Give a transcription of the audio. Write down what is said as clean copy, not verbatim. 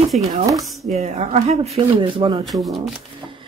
Anything else? Yeah, I have a feeling there's one or two more.